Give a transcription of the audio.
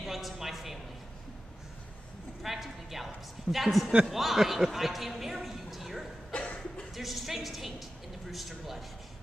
Runs in my family. Practically gallops. That's why I can't marry you, dear. There's a strange taint in the Brewster blood.